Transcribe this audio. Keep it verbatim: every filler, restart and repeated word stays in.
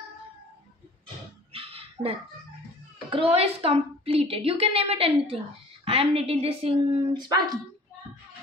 Done. Crow is completed. You can name it anything. I am naming this thing Sparky.